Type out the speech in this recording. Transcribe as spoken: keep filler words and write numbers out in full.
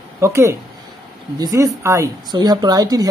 Okay, this is I. So you have to write it here.